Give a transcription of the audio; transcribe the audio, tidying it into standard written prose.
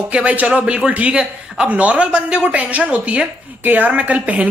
Okay भाई चलो बिल्कुल ठीक है। अब नॉर्मल बंदे को टेंशन होती है कि यार मैं कल पहन।